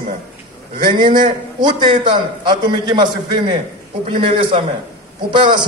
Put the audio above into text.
Δεν είναι ούτε ήταν ατομική μας ευθύνη που πλημμυρίσαμε, που πέρασε.